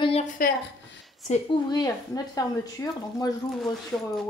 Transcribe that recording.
Venir faire, c'est ouvrir notre fermeture. Donc moi je l'ouvre sur